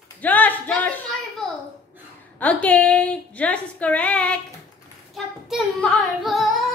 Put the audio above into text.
Josh, Josh. Captain Marvel. Okay, Josh is correct. Captain Marvel.